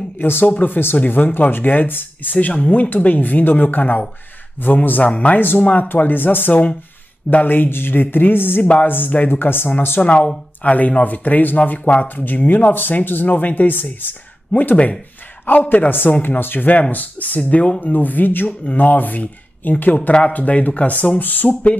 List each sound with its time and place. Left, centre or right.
0.2 s speech: left
2.3 s speech: left
5.6 s speech: left
5.9 s speech: left
10.0 s speech: left
12.3 s speech: left
15.4 s a man's voice: left
20.1 s speech: centre
20.3 s speech: left